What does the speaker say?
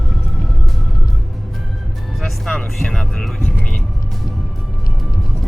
Zastanów się nad ludźmi.